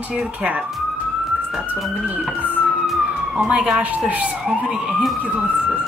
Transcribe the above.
To the cap, because that's what I'm gonna use. Oh my gosh, there's so many ambulances.